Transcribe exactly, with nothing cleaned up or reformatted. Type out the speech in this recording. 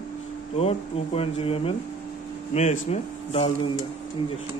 तो two point zero M L मैं इसमें डाल दूंगा इंजेक्शन।